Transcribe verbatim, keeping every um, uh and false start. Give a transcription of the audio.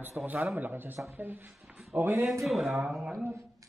Gusto ko sana malaking sasakyan. Okay na yan, di. Wala kang ano.